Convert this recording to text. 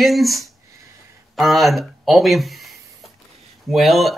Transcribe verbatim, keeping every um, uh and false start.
And I'll be well.